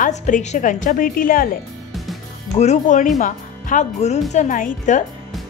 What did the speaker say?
आज प्रेक्षकांच्या भेटीला आलंय. गुरुपौर्णिमा हा गुरूंचा नाही तर